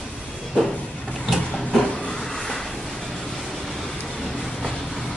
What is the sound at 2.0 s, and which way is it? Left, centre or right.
Vehicle, centre.